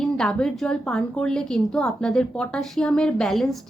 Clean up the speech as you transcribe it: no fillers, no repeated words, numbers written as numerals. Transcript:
ডাবের জল পান করলে কিন্তু আপনাদের পটাশিয়ামের ব্যালেন্স।